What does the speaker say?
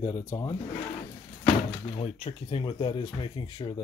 That it's on. The only tricky thing with that is making sure that